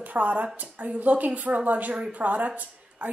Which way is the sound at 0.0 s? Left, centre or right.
Right.